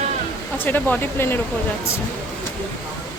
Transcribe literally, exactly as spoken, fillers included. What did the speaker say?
আচ্ছা, এটা বডি প্লেনের ওপর যাচ্ছে।